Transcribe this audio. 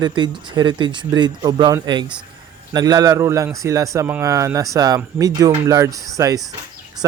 Heritage breed o brown eggs, naglalaro lang sila sa mga nasa medium large size.